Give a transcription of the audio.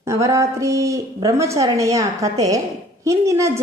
ನವರಾತ್ರಿ ಬ್ರಹ್ಮಚಾರಿಣಿಯ ಕತೆ. ಹಿಂದಿನ.